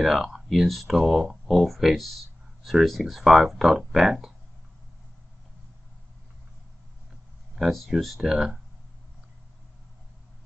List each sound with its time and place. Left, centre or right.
0.0 s speech: centre
7.5 s speech: centre